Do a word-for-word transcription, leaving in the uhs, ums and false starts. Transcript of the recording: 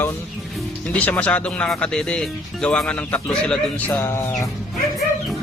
Hindi siya masyadong nakakadede. Gawa nga ng tatlo sila dun sa.